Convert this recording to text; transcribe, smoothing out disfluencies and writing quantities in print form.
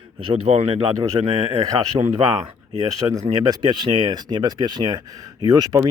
Rzut wolny dla drużyny Haszlum 2. Jeszcze niebezpiecznie jest, niebezpiecznie. Już powinien.